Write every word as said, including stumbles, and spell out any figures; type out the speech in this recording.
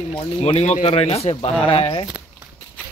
Morning walk कर रहे हैं ना, बाहर आया है।